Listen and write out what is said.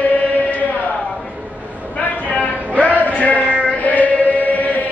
Bɛjɛ.